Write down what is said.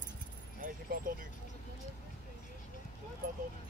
Ouais, j'ai pas entendu. Je n'ai pas entendu.